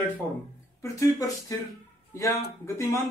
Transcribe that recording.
Platform पृथ्वी पर स्थिर या गतिमान।